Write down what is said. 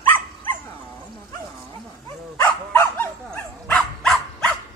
Calma, calma. Calma.